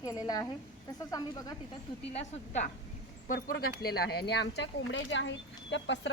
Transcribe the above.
केलेला आहे. तसंच आम्ही बघा तिथं तुतीला सुद्धा भरपूर घातलेलं आहे आणि आमच्या कोंबड्या ज्या आहेत त्या पसरत.